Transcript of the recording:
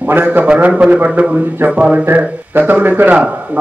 మన యొక్క బనగానపల్లి పట్టణం గురించి చెప్పాలంటే గతంలో ఇక్కడ